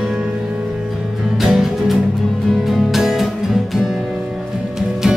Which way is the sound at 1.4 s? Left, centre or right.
Centre.